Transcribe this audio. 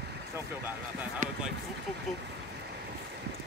Don't feel bad about that. I was like, boop, boop, boop.